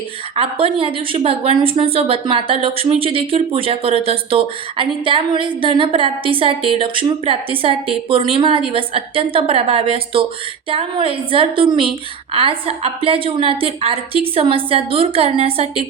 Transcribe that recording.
आपण या दिवशी भगवान विष्णूसोबत माता लक्ष्मीची देखील पूजा करत असतो आणि त्यामुळेच धनप्राप्तीसाठी, लक्ष्मीप्राप्तीसाठी पौर्णिमा हा दिवस अत्यंत प्रभावी असतो. त्यामुळे जर तुम्ही आज आपल्या जीवनातील आर्थिक समस्या दूर करण्यासाठी.